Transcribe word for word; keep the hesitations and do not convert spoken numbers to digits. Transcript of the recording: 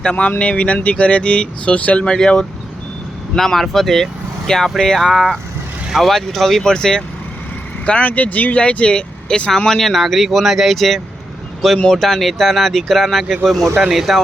તમામને વિનંતી કરી હતી સોશિયલ મીડિયાના મારફતે કે આપણે આ અવાજ ઉઠાવવી પડશે, કારણ કે જીવ જાય છે એ સામાન્ય નાગરિકોના જાય છે, કોઈ મોટા નેતાના દીકરાના કે કોઈ મોટા નેતાઓ.